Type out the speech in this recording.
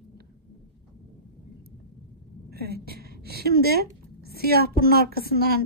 Evet. Şimdi siyah bunun arkasından.